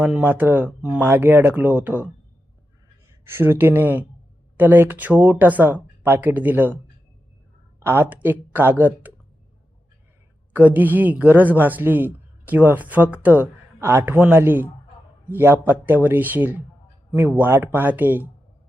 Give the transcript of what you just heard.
मन मात्र मागे अडकलं होतं. श्रुतीने त्याला एक छोटासा पाकीट दिलं. आत एक कागद. कधीही गरज भासली किंवा फक्त आठवण आली, या पत्त्यावर येशील. मी वाट पाहते.